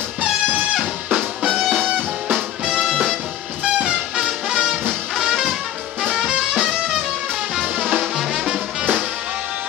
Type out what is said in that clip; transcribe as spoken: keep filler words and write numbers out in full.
(no speech)